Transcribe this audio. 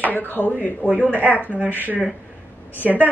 学口语，我用的 app 呢是咸蛋。